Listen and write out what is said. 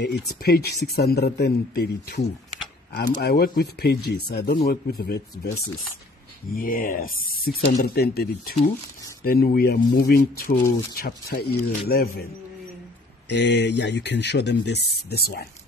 It's page 632. I work with pages. I don't work with verses. Yes, 632. Then we are moving to chapter 11. Yeah, you can show them this one.